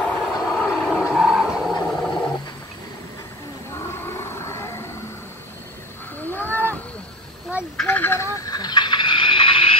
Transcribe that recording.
Nggak gerak.